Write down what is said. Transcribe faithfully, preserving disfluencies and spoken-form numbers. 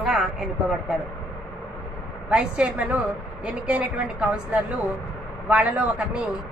ఎన్నుకోబడతాడు. Vice chairman ఎన్నికైనటువంటి కౌన్సిలర్లు వాళ్ళలో ఒకరిని.